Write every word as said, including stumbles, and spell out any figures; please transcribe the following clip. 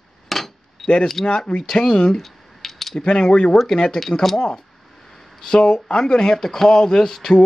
that is not retained, depending on where you're working at, that can come off. So I'm gonna have to call this tool.